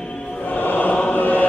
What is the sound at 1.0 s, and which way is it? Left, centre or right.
Chant, left.